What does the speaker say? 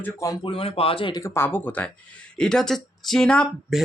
যে কম পরিমাণে পাওয়া যায়, এটাকে পাবো কোথায়? এটা হচ্ছে চেনাব।